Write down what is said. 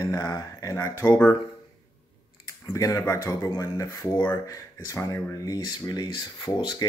In October, beginning of October, when the 4 is finally released full scale.